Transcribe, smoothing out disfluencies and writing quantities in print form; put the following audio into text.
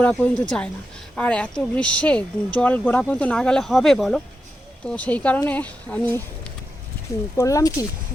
গোড়া পর্যন্ত যায় না। আর এত গ্রীষ্মে জল গোড়া পর্যন্ত না গেলে হবে বলো? তো সেই কারণে আমি করলাম কি,